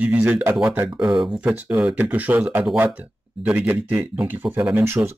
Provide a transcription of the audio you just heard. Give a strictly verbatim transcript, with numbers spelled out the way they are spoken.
Divisez à droite, à, euh, vous faites euh, quelque chose à droite de l'égalité, donc il faut faire la même chose.